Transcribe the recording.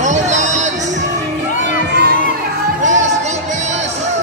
Go Lance! Yes, go West!